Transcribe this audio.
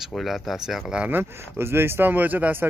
Qo'ylarni tavsiya qilardim. O'zbekiston bo'yicha dastlab.